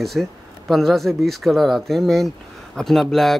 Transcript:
से 15 से 20 कलर आते हैं। मेन अपना ब्लैक।